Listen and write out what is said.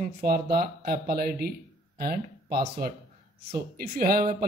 For the Apple ID and password. So if you have Apple